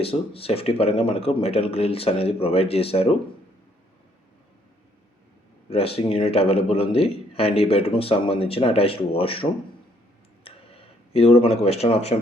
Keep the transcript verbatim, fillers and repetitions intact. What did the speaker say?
Safety పరంగా మనకు metal grills అనేది ప్రొవైడ్ చేశారు. Dressing unit available ఉంది. అండ్ ఈ బెడ్రూమ్కి సంబంధించిన అటాచ్డ్ వాష్రూమ్. ఇది కూడా మనకు వెస్ట్రన్ ఆప్షన్.